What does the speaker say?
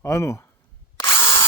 А ну.